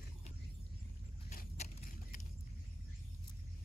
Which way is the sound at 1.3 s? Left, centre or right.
Left.